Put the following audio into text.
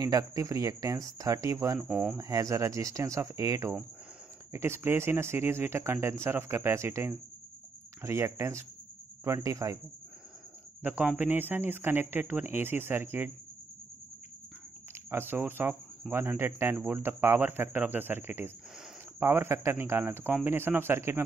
Inductive reactance 31 ohm has a resistance of 8 ohm. It is placed in a series with a condenser of capacitance reactance 25. The combination is connected to an AC circuit, a source of 110 volt. The power factor of the circuit is, power factor निकालना है तो combination of circuit में।